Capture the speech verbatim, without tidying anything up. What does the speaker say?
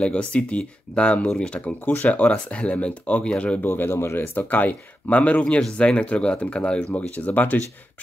Lego City. Dałem mu również taką kuszę oraz element ognia, żeby było wiadomo, że jest to Kai. Mamy również Zane, którego na tym kanale już mogliście zobaczyć.